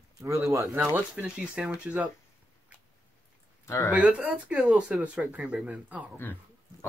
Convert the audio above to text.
It really was. Now let's finish these sandwiches up. All right. But let's get a little sip of Sprite Cranberry, man. Oh.